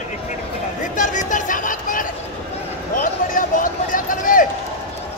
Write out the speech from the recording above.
भीतर भीतर शाबाश पकड़। बहुत बढ़िया, बहुत बढ़िया कलवे।